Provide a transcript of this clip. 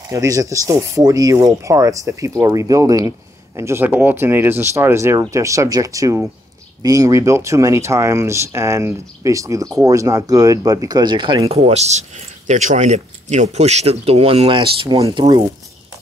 You know, these are still 40-year-old parts that people are rebuilding, and just like alternators and starters, they're subject to being rebuilt too many times, and basically the core is not good, but because they're cutting costs, they're trying to, you know, push the one last one through.